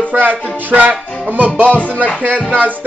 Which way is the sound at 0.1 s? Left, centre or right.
Right.